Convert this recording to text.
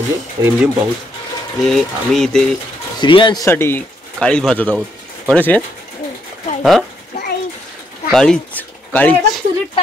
म्हणजे रिमझिम पाऊस आणि आम्ही इथे श्रियांशसाठी काळीच भाजत आहोत. हो ना श्रियांश? हा, काळीच काळीच. चुलीत.